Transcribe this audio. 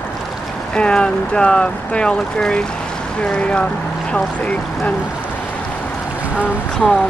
And they all look very, very healthy and calm.